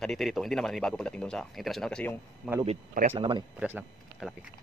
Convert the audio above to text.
Kadete dito, hindi naman nanibago pagdating doon sa international kasi yung mga lubid, parehas lang naman eh, parehas lang kalaki.